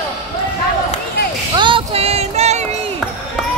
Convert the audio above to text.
Open, baby.